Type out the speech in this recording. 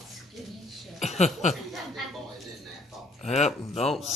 Yep, don't.